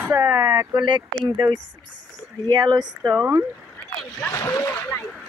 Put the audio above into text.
Collecting those yellow stone.